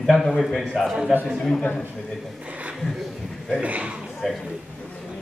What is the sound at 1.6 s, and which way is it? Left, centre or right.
Speech, left.